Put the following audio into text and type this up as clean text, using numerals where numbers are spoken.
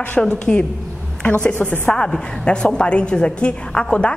Achando que, eu não sei se você sabe, né, só um parênteses aqui, a Kodak